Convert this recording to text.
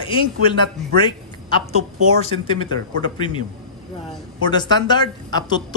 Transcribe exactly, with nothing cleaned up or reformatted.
Ink will not break up to four centimeter for the premium. Right. For the standard, up to